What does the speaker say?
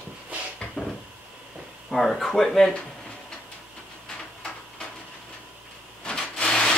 Our equipment.